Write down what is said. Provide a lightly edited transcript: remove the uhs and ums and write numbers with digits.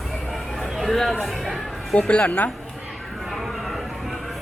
Popular না?